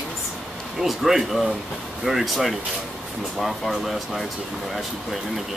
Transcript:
It was great. Very exciting. From the bonfire last night to actually playing in the game.